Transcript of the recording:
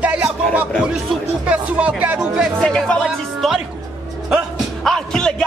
Ideia boa, por isso pro pessoal quero ver. Você quer falar de histórico? Ah, que legal.